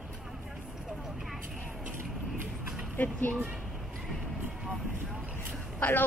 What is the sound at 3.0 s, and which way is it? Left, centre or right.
Speech, left.